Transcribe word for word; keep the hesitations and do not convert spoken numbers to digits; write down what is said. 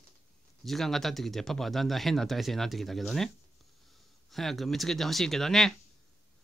時間が経ってきて、パパはだんだん変な体勢になってきたけどね。早く見つけてほしいけどね。